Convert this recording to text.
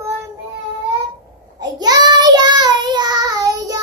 Yeah.